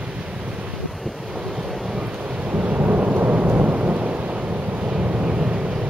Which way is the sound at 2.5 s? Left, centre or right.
Right.